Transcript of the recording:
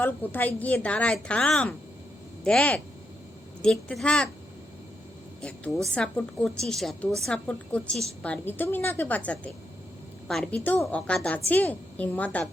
কোথায় গিয়ে দাঁড়ায়। থাম, দেখ, দেখতে থাক। এত সাপোর্ট করছিস, এত সাপোর্ট করছিস, পারবি তো মিনাকে বাঁচাতে? পারবি তো? অকাত আছে, হিম্মত।